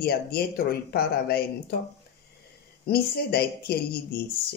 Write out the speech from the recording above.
Dietro il paravento, mi sedetti e gli dissi.